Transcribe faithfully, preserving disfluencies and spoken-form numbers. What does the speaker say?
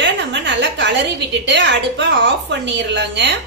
நம்ம நல்லா கலரி விட்டுட்டு அடுப்பை ஆஃப் பண்ணிடலாங்க.